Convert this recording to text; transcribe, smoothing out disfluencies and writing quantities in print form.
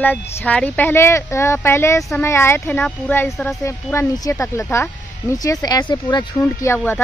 झाड़ी पहले समय आए थे ना, पूरा इस तरह से पूरा नीचे तक था, नीचे से ऐसे पूरा झुंड किया हुआ था।